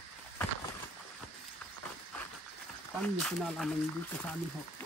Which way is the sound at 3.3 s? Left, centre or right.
Centre.